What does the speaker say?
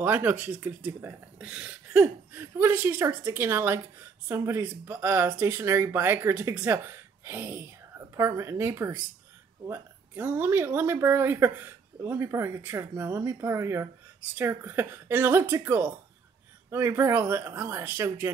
I know she's going to do that. What if she starts sticking out like somebody's stationary bike or digs out, hey, apartment neighbors, let me borrow your treadmill. Let me borrow your stair, an elliptical. Let me borrow it. I want to show Jenny.